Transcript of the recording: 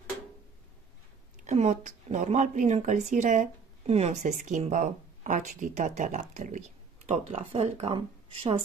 În mod normal, prin încălzire, nu se schimbă aciditatea laptelui. Tot la fel, cam 6.